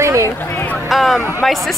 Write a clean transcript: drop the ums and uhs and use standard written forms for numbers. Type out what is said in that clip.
My sister.